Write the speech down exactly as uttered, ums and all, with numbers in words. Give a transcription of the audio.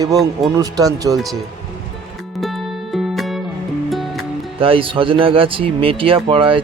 এবং অনুষ্ঠান চলছে। তাই সজনাগাছি মেটিয়াপাড়ায়।